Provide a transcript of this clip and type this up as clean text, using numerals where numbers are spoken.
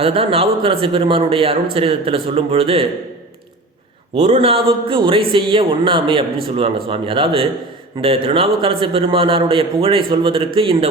அதை தான் நாவுக்கரசு பெருமானுடைய அருள் சரிதத்தில் சொல்லும் பொழுது ஒரு நாவுக்கு உரை செய்ய ஒண்ணாமை அப்படின்னு சொல்லுவாங்க சுவாமி. அதாவது இந்த திருநாவுக்கரசு பெருமானாருடைய புகழை சொல்வதற்கு இந்த